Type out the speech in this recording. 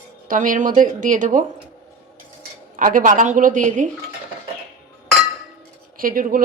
তো আমি এর মধ্যে দিয়ে দেবো। আগে বাদামগুলো দিয়ে দিই, খেজুরগুলো।